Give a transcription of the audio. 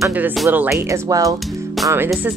Under this little light as well. And this is